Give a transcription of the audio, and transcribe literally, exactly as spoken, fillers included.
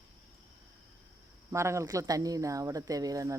மரங்களுக்கெல்லாம் தண்ணி நான் விட தேவையில்லை.